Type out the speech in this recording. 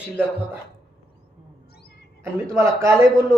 शिल्लक होता. आणि मी तुम्हाला कालही बोललो.